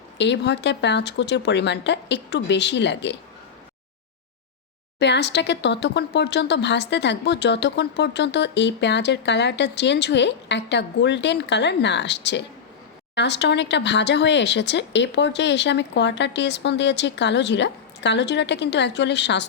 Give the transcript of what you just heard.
এই ভর্তায় পেঁয়াজ কুচির পরিমাণটা একটু বেশি লাগে। পেঁয়াজটাকে ততক্ষণ পর্যন্ত ভাজতে থাকবো যতক্ষণ পর্যন্ত এই পেঁয়াজের কালারটা চেঞ্জ হয়ে একটা গোল্ডেন কালার না আসছে। পেঁয়াজটা অনেকটা ভাজা হয়ে এসেছে। এই পর্যায়ে এসে আমি কোয়ার্টার টিস্পুন দিয়েছি কালো জিরা। কালো জিরাটা কিন্তু অ্যাকচুয়ালি স্বাস্থ্য